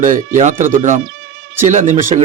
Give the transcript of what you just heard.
യാത്ര തുടരാം. ചില നിമിഷങ്ങൾ.